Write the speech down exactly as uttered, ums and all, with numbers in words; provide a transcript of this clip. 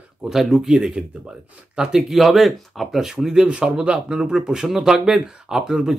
কোথায় লুকিয়ে রেখে দিতে পারেন। তাতে কি হবে, আপনার শনিদেব সর্বদা আপনার উপরে প্রসন্ন থাকবেন, আপনার উপরে।